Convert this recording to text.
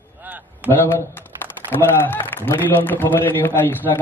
બરાબર? અમારા વડીલોને તો ખબર નહીં હોય કે આ.